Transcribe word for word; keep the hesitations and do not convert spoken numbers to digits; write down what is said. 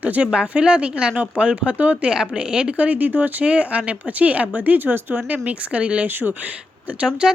તો જે બાફેલા રીંગણાનો પલ્પ હતો તે આપણે એડ કરી દીધો છે અને પછી આ બધી જ વસ્તુઓને મિક્સ કરી લઈશું. તો ચમચા.